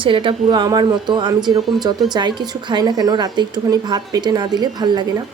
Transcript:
ছেলেটা পুরো আমার মতো, আমি যেরকম যত যাই কিছু খাই না কেন রাতে একটুখানি ভাত পেটে না দিলে ভাল লাগে না।